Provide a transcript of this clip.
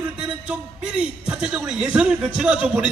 때는 좀 미리 자체적으로 예선을 거쳐가 좀 보내.